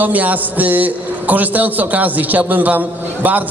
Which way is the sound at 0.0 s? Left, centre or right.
Right.